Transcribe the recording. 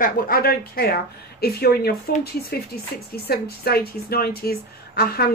About what, I don't care if you're in your 40s, 50s, 60s, 70s, 80s, 90s, 100.